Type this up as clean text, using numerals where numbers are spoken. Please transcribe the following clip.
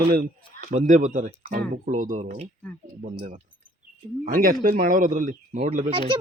ಬಂದೇ ಬರ್ತಾರೆ ಅವ್ರ ಬುಕ್ಗಳು ಓದೋರು ಬಂದೇ ಬರ್ತಾರೆ. ಹಂಗೆ ಎಕ್ಸ್ಪ್ಲೈನ್ ಮಾಡೋರು ಅದರಲ್ಲಿ ನೋಡ್ಲೇಬೇಕು.